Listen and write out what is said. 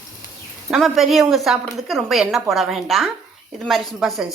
நம்ம பெரியவங்க சாப்பிட்றதுக்கு ரொம்ப எண்ணெய் போட வேண்டாம். இது மாதிரி சிம்பிளாக செஞ்சு.